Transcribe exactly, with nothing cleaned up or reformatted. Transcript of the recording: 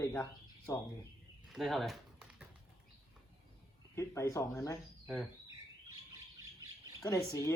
อีกอะสองนี่ ได้เท่าไหร่ พลิกไปสองเลยไหม เออ ก็ได้สี่